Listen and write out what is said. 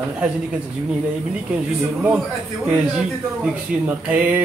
الحاجة اللي كتعجبني هنايا ملي كنجي لهيلموند كنجي داكشي نقي.